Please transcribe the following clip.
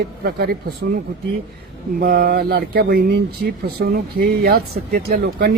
एक प्रकारे फसवणूक होती. लाडक्या बहिणींची फसवणूक हे याच सत्तेतल्या लोकांनी.